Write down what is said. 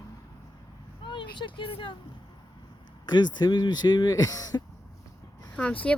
Aa, yumuşak yere geldi. Kız temiz bir şey mi? Hamsiye.